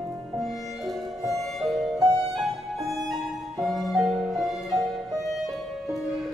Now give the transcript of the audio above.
(no speech)